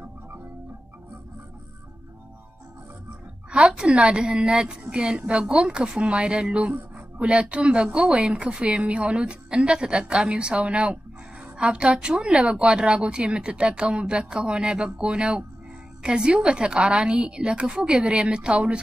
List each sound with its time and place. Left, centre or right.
3.5 s speech: centre